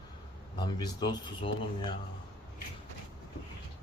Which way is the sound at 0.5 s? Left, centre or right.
Centre.